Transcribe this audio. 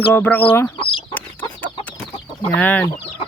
Cobra ko. Yan.